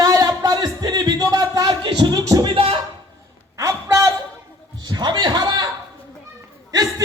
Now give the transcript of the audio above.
আপনার স্ত্রী বিধবা, তার কি সুযোগ সুবিধা? আপনার স্বামী হারা স্ত্রী।